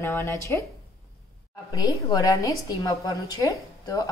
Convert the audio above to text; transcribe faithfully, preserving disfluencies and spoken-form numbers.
બનાવવાના છે. આપણે વડાને સ્ટીમ આપવાનું છે. તો.